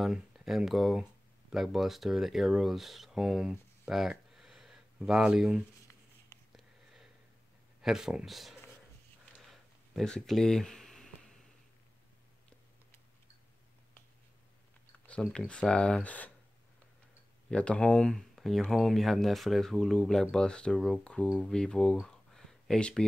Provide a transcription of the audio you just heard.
MGO, Blockbuster, the arrows, home, back, volume, headphones. Basically, something fast. You got the home. In your home, you have Netflix, Hulu, Blockbuster, Roku, Vivo, HBO.